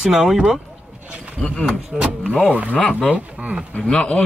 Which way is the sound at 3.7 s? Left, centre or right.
Left.